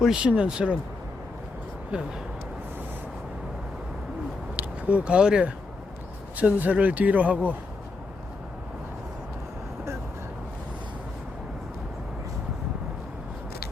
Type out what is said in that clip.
을신년스런 그 가을의 전설을 뒤로 하고.